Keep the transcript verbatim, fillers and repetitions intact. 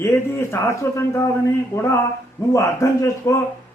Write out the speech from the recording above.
ఏది శాశ్వతం కాదని కూడా నువ్వు అర్థం చేసుకో.